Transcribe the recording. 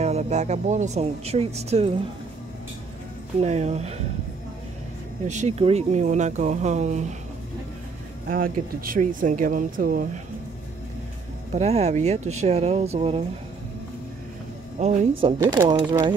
On the back, I bought her some treats too. Now, if she greet me when I go home, I'll get the treats and give them to her. But I have yet to share those with her. Oh, these some big ones right here.